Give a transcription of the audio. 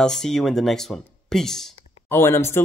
I'll see you in the next one. Peace. Oh, and I'm still